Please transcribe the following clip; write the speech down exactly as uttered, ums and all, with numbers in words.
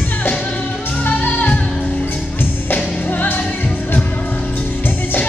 What is love? If it's